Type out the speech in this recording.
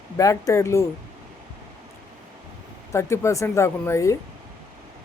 Back టైర్లు 30% దాకా ఉన్నాయి.